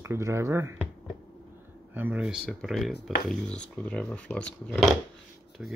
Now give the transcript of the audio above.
Screwdriver. I'm already separated, but I use a screwdriver, flat screwdriver, to get.